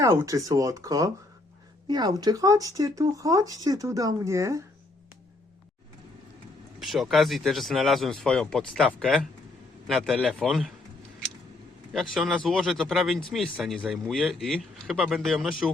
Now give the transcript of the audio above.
Miauczy słodko. Miauczy, chodźcie tu, chodźcie tu do mnie. Przy okazji też znalazłem swoją podstawkę na telefon. Jak się ona złoży, to prawie nic miejsca nie zajmuje i chyba będę ją nosił.